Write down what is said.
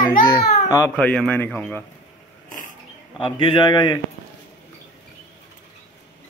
ये आप खाइए, मैं नहीं खाऊंगा। आप गिर जाएगा ये।